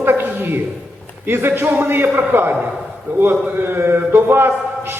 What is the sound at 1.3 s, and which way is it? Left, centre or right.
A man's voice, right.